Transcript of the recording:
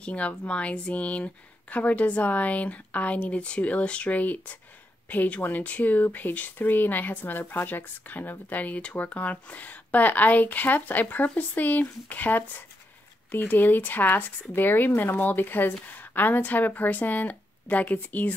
Of my zine cover design, I needed to illustrate page 1 and 2, page 3, and I had some other projects kind of that I needed to work on. But I purposely kept the daily tasks very minimal because I'm the type of person that gets easily